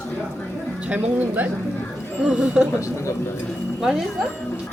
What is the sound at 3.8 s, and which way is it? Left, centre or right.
Speech, centre.